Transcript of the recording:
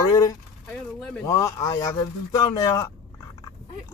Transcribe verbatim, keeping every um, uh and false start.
Ready? I got a lemon. One, all right, y'all got the thumbnail.